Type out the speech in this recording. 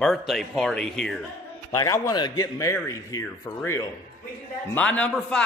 Birthday party here. Like, I want to get married here for real. My number 5.